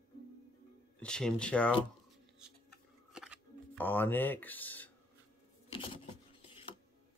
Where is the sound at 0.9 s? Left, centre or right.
Centre.